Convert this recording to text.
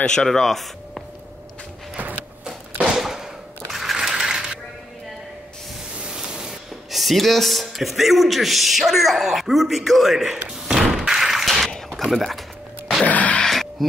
And shut it off. See this? If they would just shut it off, we would be good. I'm coming back.